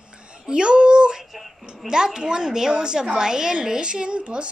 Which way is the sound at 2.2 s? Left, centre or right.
Centre.